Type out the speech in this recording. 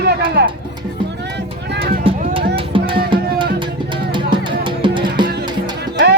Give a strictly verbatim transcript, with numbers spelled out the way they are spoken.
लोकांना. ए.